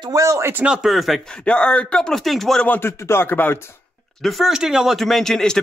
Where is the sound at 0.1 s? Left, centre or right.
Right.